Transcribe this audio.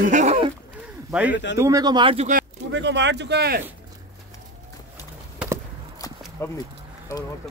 भाई तू मेरे को मार चुका है, तू मेरे को मार चुका है। अब नहीं।